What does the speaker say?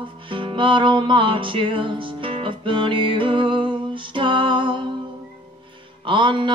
But all my tears have been used up on.